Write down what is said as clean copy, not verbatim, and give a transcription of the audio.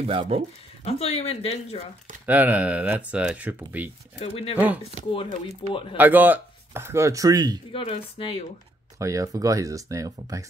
About, bro? I thought you meant Dendra. No, that's a triple beat. But we never scored her, we bought her. I got a tree. You got a snail. Oh yeah, I forgot he's a snail from back.